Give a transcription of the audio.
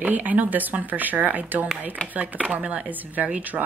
I know this one for sure I don't like. I feel like the formula is very dry.